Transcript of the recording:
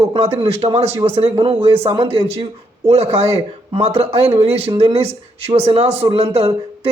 कोकणातील निष्ठावान शिवसैनिक म्हणून उदय सामंत यांची ओळख आहे. मात्र ऐनवेळी शिंदेंनी शिवसेना सोडल्यानंतर ते.